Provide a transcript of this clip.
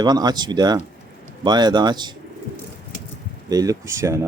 Hayvan aç bir de ha. Bayağı da aç. Belli kuş yani.